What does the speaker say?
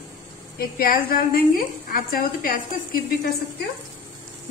एक प्याज डाल देंगे, आप चाहो तो प्याज को स्किप भी कर सकते हो।